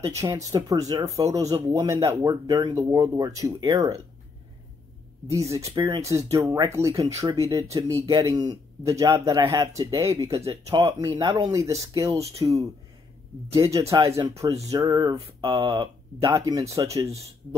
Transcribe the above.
The chance to preserve photos of women that worked during the World War II era. These experiences directly contributed to me getting the job that I have today because it taught me not only the skills to digitize and preserve documents such as the